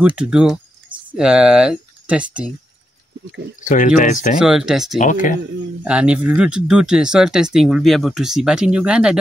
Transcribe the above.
Good to do testing. Okay. Soil testing. Soil testing. Okay. And if you do the soil testing, we'll be able to see. But in Uganda,